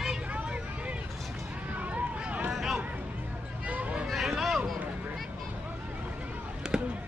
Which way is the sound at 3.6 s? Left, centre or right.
Right.